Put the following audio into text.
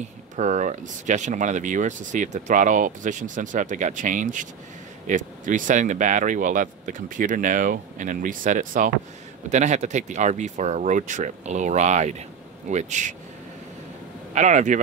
per the suggestion of one of the viewers, to see if the throttle position sensor after it got changed, if resetting the battery will let the computer know and then reset itself. But then I had to take the RV for a road trip, a little ride, which I don't know if you've